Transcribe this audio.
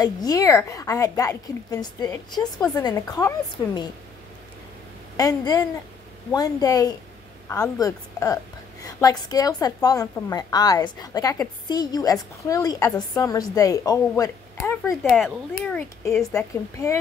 A year I had gotten convinced that it just wasn't in the cards for me. And then one day I looked up, like scales had fallen from my eyes, like I could see you as clearly as a summer's day, or whatever that lyric is that compares.